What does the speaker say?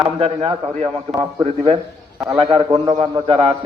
জানি না, সরি, আমাকে মাফ করে দিবেন। এলাকার গণ্যমান্য যারা আছে।